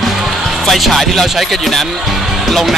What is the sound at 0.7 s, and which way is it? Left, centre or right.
Speech, centre.